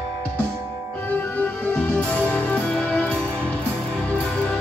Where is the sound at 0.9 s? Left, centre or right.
Left.